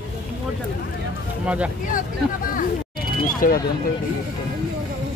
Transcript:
মজা। 20 টাকা দেন তো।